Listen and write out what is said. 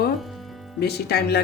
বেশি টাইম লাগে।